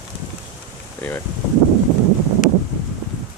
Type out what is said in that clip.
Anyway.